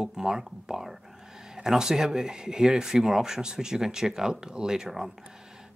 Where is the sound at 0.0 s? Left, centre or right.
Centre.